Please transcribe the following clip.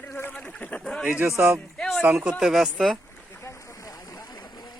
এই যে সব স্নান করতে ব্যস্ত।